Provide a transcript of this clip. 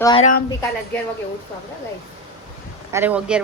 તો આરામથી કાલે 11 વાગે ઉઠશું આપણે ગાઈસ. કાલે હું 11.